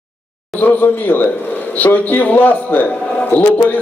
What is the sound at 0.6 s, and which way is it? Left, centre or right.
A man's voice, left.